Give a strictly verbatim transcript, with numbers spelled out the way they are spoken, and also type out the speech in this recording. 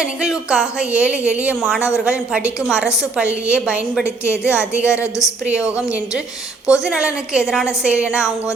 நிகழ்வுக்காக ஏழை எளிய மாணவர்கள் படிக்கும் அரசு பள்ளியை பயன்படுத்தியது அதிகார துஷ்பிரயோகம் என்று பொது நலனுக்கு எதிரான செயல் என அவங்க.